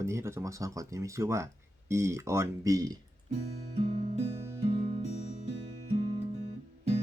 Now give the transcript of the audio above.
วันนี้เราจะมาสอนคอร์ดที่มีชื่อว่า E on B.